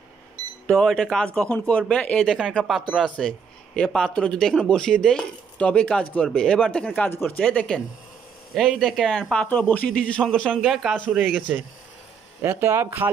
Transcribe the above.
তো এটা কাজ কখন করবে? এই দেখেন একটা পাত্র আছে, এ পাত্র যদি এখানে বসিয়ে দেই তবেই কাজ করবে। এবার দেখেন কাজ করছে, এই দেখেন, এই দেখেন পাত্র বসিয়ে দিয়েছি, সঙ্গে সঙ্গে কাজ শুরু হয়ে গেছে। এত খালি।